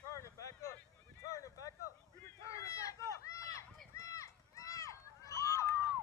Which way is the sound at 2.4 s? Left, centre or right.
Left.